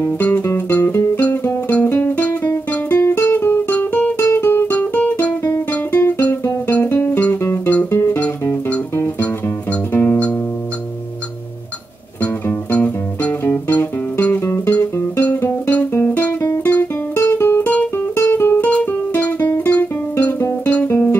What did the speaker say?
(no speech)